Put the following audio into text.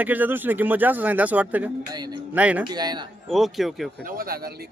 मार्केटच्या दृष्टीने किंमत जास्त सांगितली असं वाटतं का? नाही. नाही ना? ठीक आहे ना. Okay okay okay. 90,000.